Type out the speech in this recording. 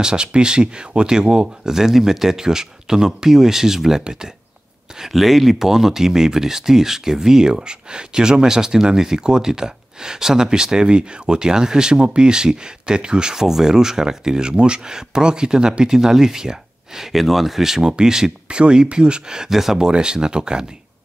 Σας πείσει ότι εγώ δεν είμαι τέτοιος τον οποίο εσείς βλέπετε. Λέει λοιπόν ότι είμαι υβριστής και βίαιος και ζω μέσα στην ανηθικότητα, σαν να πιστεύει ότι αν χρησιμοποιήσει τέτοιους φοβερούς χαρακτηρισμούς πρόκειται να πει την αλήθεια, ενώ αν χρησιμοποιήσει πιο ήπιους δεν θα μπορέσει να το κάνει.